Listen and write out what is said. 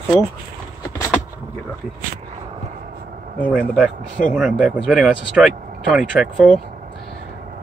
4. Let me get it up here. All around the back, all around backwards. But anyway, it's a straight TinyTrak 4.